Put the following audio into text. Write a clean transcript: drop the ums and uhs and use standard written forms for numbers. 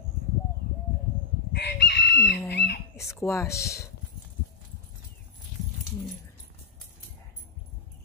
Ayan, squash. Ayan.